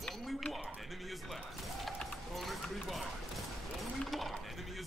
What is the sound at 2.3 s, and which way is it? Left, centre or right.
Clip-clop, centre.